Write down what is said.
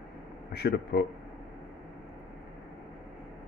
I should have put.